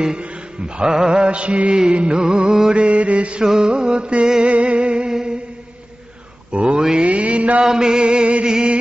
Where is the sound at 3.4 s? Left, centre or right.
Centre.